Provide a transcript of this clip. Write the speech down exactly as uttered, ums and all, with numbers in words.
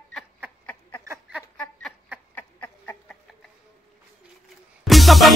Pisa.